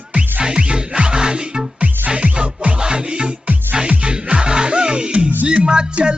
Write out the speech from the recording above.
Cycle రావాలి, psycho పోవాలి, cycle రావాలి. సీమాచల్.